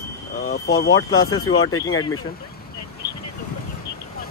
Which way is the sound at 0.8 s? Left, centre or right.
Left.